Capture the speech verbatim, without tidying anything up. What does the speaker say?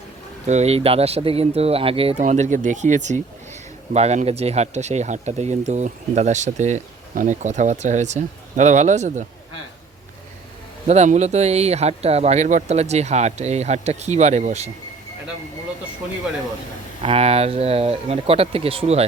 তো এই দাদার সাথে কিন্তু আগে তোমাদেরকে দেখিয়েছি বাগানকার যে হাটটা, সেই হাটটাতে কিন্তু দাদার সাথে অনেক কথাবার্তা হয়েছে। দাদা ভালো আছে তো? হ্যাঁ। দাদা, মূলত এই হাটটা বাঘের বটতলার যে হাট, এই হাটটা কী বারে বসে? এটা মূলত শনিবারে বসে। আর আহ, মানে কটার থেকে শুরু হয়?